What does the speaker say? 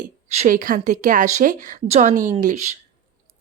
সেইখান থেকে আসে জনি ইংলিশ।